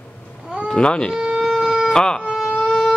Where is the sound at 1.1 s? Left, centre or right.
Centre.